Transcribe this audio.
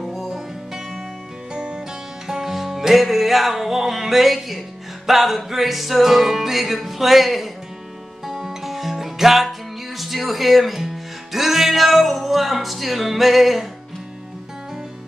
Maybe I won't make it by the grace of a bigger plan. And God, can you still hear me? Do they know I'm still a man?